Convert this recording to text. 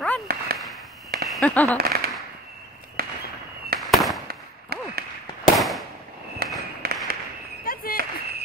Run. Oh. That's it.